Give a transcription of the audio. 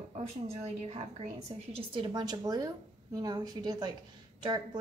Oceans really do have green. So if you just did a bunch of blue, you know, if you did like dark blue.